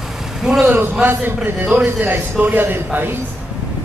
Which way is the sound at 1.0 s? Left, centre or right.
Right.